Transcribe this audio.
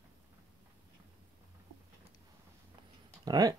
All right.